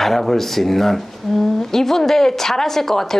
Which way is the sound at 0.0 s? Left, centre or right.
Centre.